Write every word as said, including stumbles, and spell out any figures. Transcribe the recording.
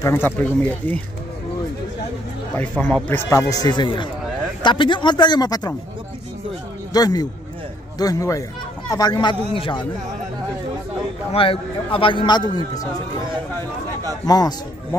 Perguntar pra ele aí. Vai informar o preço pra vocês aí, ó. Tá pedindo quanto aí, meu patrão? Dois mil. Dois mil aí, ó. A vaguinha madurinha já, né? Uma, a vaguinha madurinha, pessoal, essa aqui, ó. Manso. Bom.